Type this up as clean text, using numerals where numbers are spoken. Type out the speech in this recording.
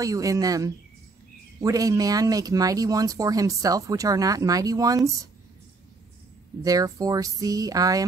In them. Would a man make mighty ones for himself which are not mighty ones? Therefore, see, I am